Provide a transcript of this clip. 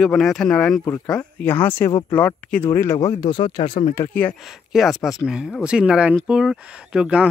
बनाया था नारायणपुर का, यहाँ से वो प्लॉट की दूरी लगभग 200-400 मीटर के आसपास में है। उसी नारायणपुर जो गांव।